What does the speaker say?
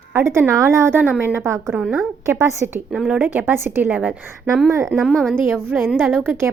அடுத்து நாலாவதாக நம்ம என்ன பார்க்குறோன்னா கெப்பாசிட்டி, நம்மளோட கெப்பாசிட்டி லெவல். நம்ம வந்து எந்த அளவுக்கு.